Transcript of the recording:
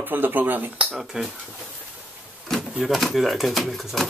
From the programming. Okay. You're going to have to do that again for me because I